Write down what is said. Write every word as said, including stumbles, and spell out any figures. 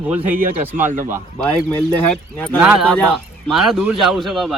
ભૂલ થઈ ગઈ, ચશ્મા આલ દો બા. બાઈક મેલ દે હેડ. ના ના બા, મારે દૂર જવું છે બા.